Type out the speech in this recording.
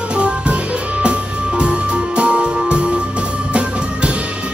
(no speech)